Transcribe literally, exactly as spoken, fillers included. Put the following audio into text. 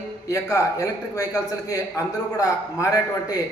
ఈ యొక్క ఎలక్ట్రిక్ వెహికల్స్లకి అందరూ కూడా మారేటువంటి.